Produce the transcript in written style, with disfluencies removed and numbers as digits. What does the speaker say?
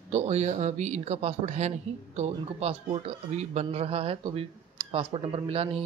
तो अभी इनका पासपोर्ट है नहीं, तो इनको पासपोर्ट अभी बन रहा है, तो अभी पासपोर्ट नंबर मिला नहीं।